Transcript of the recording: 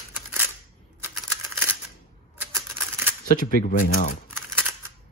Such a big brain, huh?